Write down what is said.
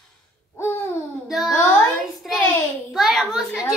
1, 2, 3. Põe a música de